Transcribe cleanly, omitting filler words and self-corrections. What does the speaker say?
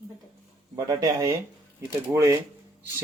बटाटे आहे, इथं गुळ आहे.